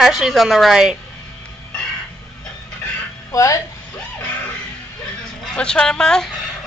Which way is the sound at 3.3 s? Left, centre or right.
Left.